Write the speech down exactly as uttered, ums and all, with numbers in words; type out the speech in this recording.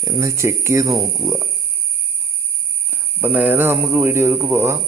എന്ന് ചെക്ക് ചെയ്ത് നോക്കുക. അപ്പം നേരെ നമുക്ക് വീഡിയോയിലേക്ക് പോകാം.